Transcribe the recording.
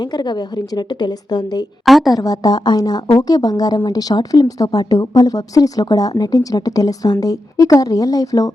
Anchor గా వ్యవహరించినట్టు తెలుస్తోంది. ఆ తర్వాత ఆయన ఓకే బంగారం వంటి షార్ట్ ఫిల్మ్స్ తో పాటు పలు వెబ్ సిరీస్ లో కూడా నటించినట్టు తెలుస్తోంది. ఇక రియల్ లైఫ్ లో